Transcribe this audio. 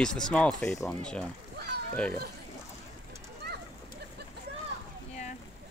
These are the small feed ones, yeah. There you go. Yeah.